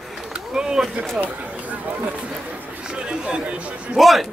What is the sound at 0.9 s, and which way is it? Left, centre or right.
Speech, right.